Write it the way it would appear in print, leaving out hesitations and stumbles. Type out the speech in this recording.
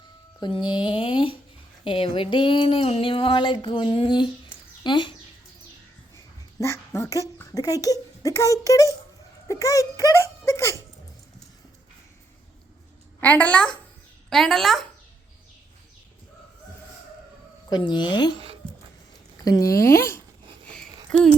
കുഞ്ഞേ, എവിടെയാണ് ഉണ്ണിമോളെ കുഞ്ഞി? ഏ, ദാ നോക്ക്, ഇത് കഴിക്ക്, ഇത് കഴിക്കടി, ഇത് കഴിക്കടി, ഇത് കഴി. വേണ്ടല്ലോ, വേണ്ടല്ലോ. കുഞ്ഞേ, കുഞ്ഞേ.